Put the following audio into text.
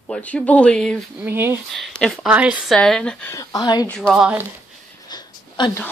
Would you believe me if I said I drawed a